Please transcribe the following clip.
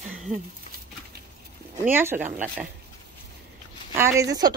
নিয়ে আসো গামলাটা। আর এই যে ছোট।